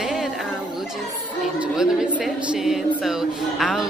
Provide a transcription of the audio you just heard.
That, we'll just enjoy the reception. So I'll